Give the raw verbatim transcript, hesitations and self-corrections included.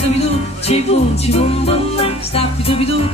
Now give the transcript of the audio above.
Ci boom, ci boom boom, stappi dubi du.